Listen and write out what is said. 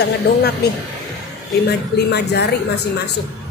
Ngedongak nih, 5 jari masih masuk.